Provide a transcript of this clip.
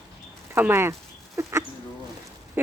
ทำไมอ่ะ ไม่รู้